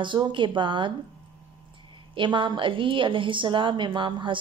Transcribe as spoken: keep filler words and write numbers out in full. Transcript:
के बाद इमाम अली अलैहिस्सलाम, इमाम।